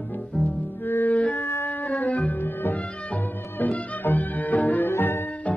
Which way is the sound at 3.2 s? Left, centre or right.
Left.